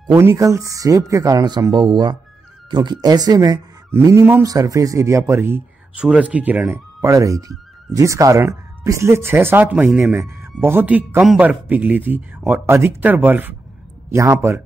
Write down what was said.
Conical shape के कारण संभव हुआ, क्योंकि ऐसे में minimum surface area पर ही सूरज की किरणें पड़ रही थी, जिस कारण पिछले 6-7 महीने में बहुत ही कम बर्फ पिघली थी और अधिकतर बर्फ यहाँ पर।